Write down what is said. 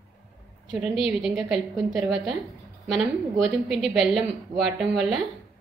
చూడండి, ఈ విధంగా కలుపుకున్న తర్వాత మనం గోధుమ పిండి బెల్లం వాడటం వల్ల